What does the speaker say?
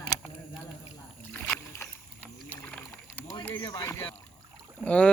ও।